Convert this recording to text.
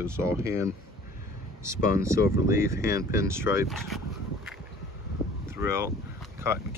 It's all hand spun silver leaf, hand pinstriped throughout. Cotton.